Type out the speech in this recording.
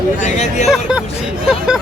দেখা দিয়ে আবার খুশি।